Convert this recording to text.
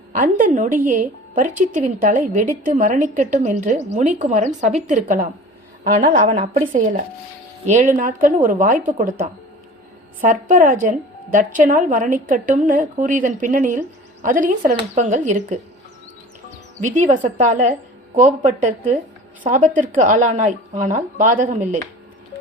அந்த நொடியே பரீட்சித்துவின் தலை வெடித்து மரணிக்கட்டும் என்று முனிகுமாரன் சபித்திருக்கலாம். ஆனால் அவன் அப்படி செய்யல. 7 நாட்கள்னு ஒரு வாய்ப்பு கொடுத்தான். சர்ப்பராஜன் தட்சனால் மரணிக்கட்டும்னு கூறியதன் பின்னணியில் அதுலேயும் சில நுட்பங்கள் இருக்கு. விதிவசத்தால கோபப்பட்டற்கு சாபத்திற்கு ஆளானாய், ஆனால் பாதகமில்லை.